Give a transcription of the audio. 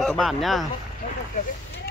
Các bạn nhá.